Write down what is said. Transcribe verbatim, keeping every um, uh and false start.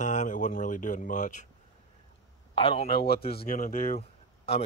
Time it wasn't really doing much. I don't know what this is gonna do. I'm